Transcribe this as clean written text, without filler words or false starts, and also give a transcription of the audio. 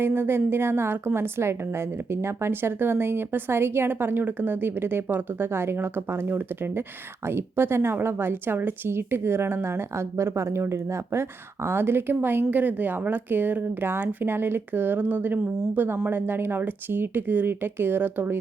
പറയുന്നത് എന്തിനാണെന്ന് ആർക്കും മനസ്സിലായിട്ടുണ്ടായിരുന്നില്ല. പിന്നെ അപ്പാനി ശരത്ത് വന്നു കഴിഞ്ഞപ്പോൾ സരികയാണ് പറഞ്ഞു കൊടുക്കുന്നത്. ഇവരിതേ പുറത്തത്തെ കാര്യങ്ങളൊക്കെ പറഞ്ഞു കൊടുത്തിട്ടുണ്ട്. ഇപ്പം തന്നെ അവളെ വലിച്ച് അവളുടെ ചീട്ട് കീറണമെന്നാണ് അക്ബർ പറഞ്ഞുകൊണ്ടിരുന്നത്. അപ്പോൾ ആദിലയ്ക്കും ഭയങ്കര ഇത്, അവളെ ഗ്രാൻഡ് ഫിനാലയിൽ കയറുന്നതിന് മുമ്പ് നമ്മൾ എന്താണെങ്കിലും അവളുടെ ചീട്ട് കീറിയിട്ടേ കയറത്തുള്ളൂ.